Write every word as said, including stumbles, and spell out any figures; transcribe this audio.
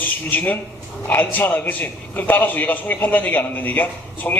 준지는 않잖아, 그지? 그럼 따라서 얘가 성립한다는 얘기 안 한다는 얘기야? 성립.